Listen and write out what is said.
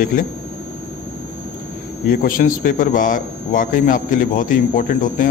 देख लें। ये क्वेश्चंस पेपर वाकई में आपके लिए बहुत ही इंपॉर्टेंट होते हैं।